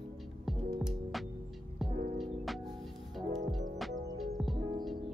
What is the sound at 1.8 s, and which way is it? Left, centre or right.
Music, centre.